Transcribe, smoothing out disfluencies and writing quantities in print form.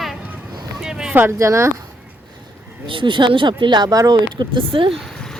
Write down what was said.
ফারজানা, সুশান, স্বপ্নিল আবারও ওয়েট করতেছে।